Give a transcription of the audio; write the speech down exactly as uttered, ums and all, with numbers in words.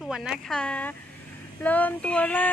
สวนนะคะ เริ่มตัวแร